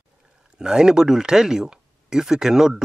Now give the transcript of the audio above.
Now anybody will tell you, if you cannot do